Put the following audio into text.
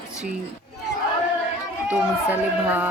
तो मसाले भात.